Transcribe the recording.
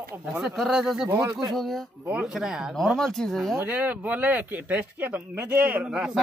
ऐसे कर रहे हैं जैसे बहुत कुछ हो गया। पूछ रहे हैं यार। नॉर्मल चीज है यार। मुझे बोले कि टेस्ट किया तो मुझे।